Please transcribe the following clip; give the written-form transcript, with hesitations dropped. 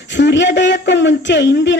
ಸೂರ್ಯೋದಯಕ್ಕೂ ಮುಂಚೆ ಇಂದಿನ.